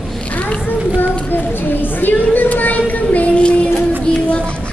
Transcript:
Аз съм българче и силна майка мен ме родила.